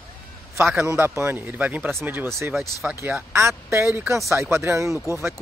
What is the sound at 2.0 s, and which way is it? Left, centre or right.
Speech, right.